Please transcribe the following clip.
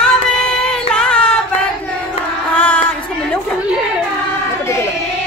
इसको मिलो क्या?